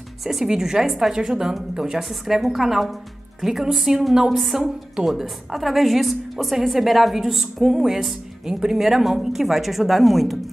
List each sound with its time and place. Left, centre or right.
0.2 s a woman's voice: centre